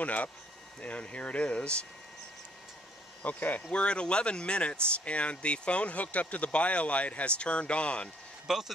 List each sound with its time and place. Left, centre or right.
0.0 s speech: left
3.2 s speech: left
3.7 s speech: left
8.5 s speech: centre